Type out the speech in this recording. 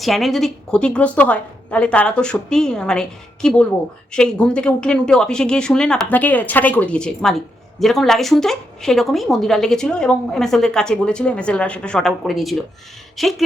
Channel যদি ক্ষতিগ্রস্ত হয় তাহলে তারা তো সত্যিই মানে কি বলবো, সেই ঘুম থেকে উঠলেন, উঠে অফিসে গিয়ে শুনলেন আপনাকে ছাঁটাই করে দিয়েছে মালিক, যেরকম লাগে শুনতে সেই রকমই মন্দিরা লেগেছিলো এবং এমএসএলদের কাছে বলেছিল, এমএসএলরা সেটা শর্ট আউট করে দিয়েছিল। সেই।